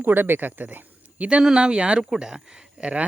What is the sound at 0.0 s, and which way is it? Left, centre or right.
Speech, right.